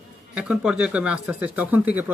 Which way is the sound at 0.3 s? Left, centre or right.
Centre.